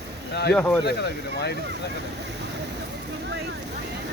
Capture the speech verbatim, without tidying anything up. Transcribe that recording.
Ya var ya. Kadar görüyorum, ayrıntısına kadar.